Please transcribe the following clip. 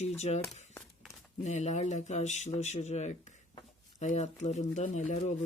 Yaşayacak, nelerle karşılaşacak, hayatlarında neler olacak.